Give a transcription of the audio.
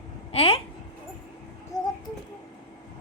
ഏ?